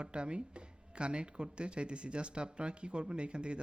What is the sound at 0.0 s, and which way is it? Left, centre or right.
Speech, right.